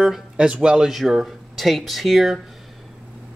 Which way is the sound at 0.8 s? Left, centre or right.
Centre.